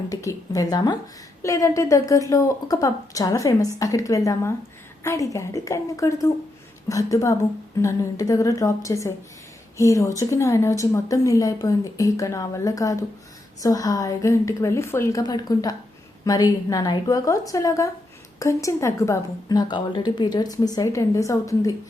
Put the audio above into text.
ఇంటికి వెళ్దామా, లేదంటే దగ్గరలో ఒక పబ్ చాలా ఫేమస్, అక్కడికి వెళ్దామా అడిగాడు కన్ను కొడుతూ. వద్దు బాబు, నన్ను ఇంటి దగ్గర డ్రాప్ చేసే. ఈ రోజుకి నా ఎనర్జీ మొత్తం నిల్లైపోయింది, ఇక నా వల్ల కాదు. సో హాయిగా ఇంటికి వెళ్ళి ఫుల్గా పడుకుంటా. మరి నా నైట్ వర్కౌట్స్ ఎలాగా? కొంచెం తగ్గు బాబు, నాకు already periods miss అయ్యి 10 డేస్ అవుతుంది.